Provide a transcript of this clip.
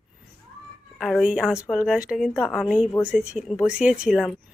আর ওই আঁশফল গাছটা কিন্তু আমিই বসিয়েছিলাম।